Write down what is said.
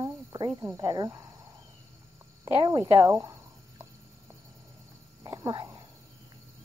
Breathing better. There we go. Come on.